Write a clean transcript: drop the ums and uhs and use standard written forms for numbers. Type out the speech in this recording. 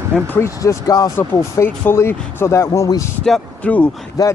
And preach this gospel faithfully so that when we step through that